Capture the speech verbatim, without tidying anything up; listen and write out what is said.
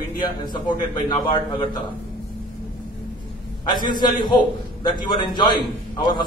India and supported by NABARD Agartala. I sincerely hope that you are enjoying our.